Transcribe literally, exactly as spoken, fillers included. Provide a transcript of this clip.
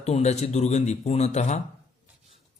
तोंडाची दुर्गंधी पूर्णतः.